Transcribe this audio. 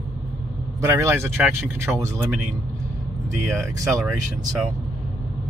But I realized the traction control was limiting the acceleration, so.